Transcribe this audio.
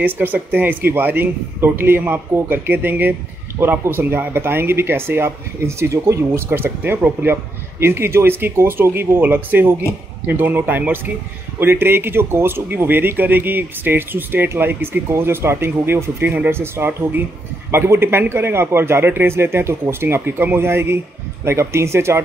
कर सकते हैं। इसकी वायरिंग टोटली हम आपको करके देंगे और आपको समझा बताएंगे भी कैसे आप इन चीज़ों को यूज़ कर सकते हैं प्रॉपरली। आप इनकी जो इसकी कॉस्ट होगी वो अलग से होगी इन दोनों टाइमर्स की, और ये ट्रे की जो कॉस्ट होगी वो वेरी करेगी state to state. Like इसकी कॉस्ट जो स्टार्टिंग होगी वो 1500 से स्टार्ट होगी, बाकी वो डिपेंड करेगा आपको। और ज़्यादा ट्रेस लेते हैं तो कॉस्टिंग आपकी कम हो जाएगी। लाइक आप 3 से 4।